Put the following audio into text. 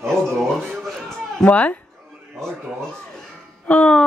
I love dogs. What? I like dogs. Oh.